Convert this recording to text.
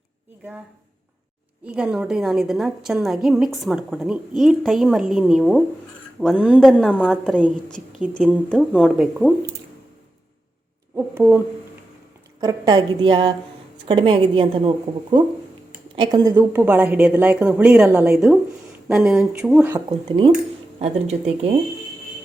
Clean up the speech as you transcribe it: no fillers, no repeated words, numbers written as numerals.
ಈಗ ನೋಡಿರಿ, ನಾನು ಇದನ್ನು ಚೆನ್ನಾಗಿ ಮಿಕ್ಸ್ ಮಾಡ್ಕೊಂಡೀನಿ. ಈ ಟೈಮಲ್ಲಿ ನೀವು ಒಂದನ್ನು ಮಾತ್ರ ಚಿಕ್ಕಿ ತಿಂದು ನೋಡಬೇಕು. ಉಪ್ಪು ಕರೆಕ್ಟಾಗಿದೆಯಾ, ಕಡಿಮೆ ಆಗಿದೆಯಾ ಅಂತ ನೋಡ್ಕೋಬೇಕು. ಯಾಕಂದರೆ ಇದು ಉಪ್ಪು ಭಾಳ ಹಿಡಿಯೋದಿಲ್ಲ, ಯಾಕಂದರೆ ಹುಳಿ ಇರಲ್ಲಲ್ಲ ಇದು. ನಾನು ಒಂಚೂರು ಹಾಕ್ಕೊತೀನಿ. ಅದ್ರ ಜೊತೆಗೆ.